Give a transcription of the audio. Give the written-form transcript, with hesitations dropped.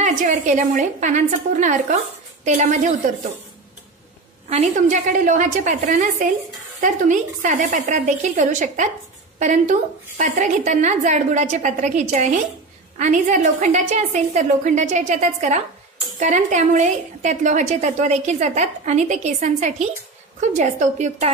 आचेवर केल्यामुळे पानांचा पूर्ण अर्क तेलामध्ये उतरतो. आणि तुमच्याकडे लोहाचे पात्र नसेल तर तुम्ही साध्या पात्रात देखील करू शकतात, परंतु पात्र घेताना जाडबुडाचे पात्र घ्यायचे आहे. आणि जर लोखंडाचे असेल तर लोखंडाच्या याच्यातच करा, कारण त्यामुळे त्यात लोहाचे तत्व देखील जातात आणि ते केसांसाठी खूप जास्त उपयुक्त.